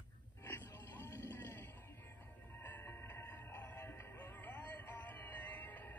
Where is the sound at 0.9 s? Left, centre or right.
Left.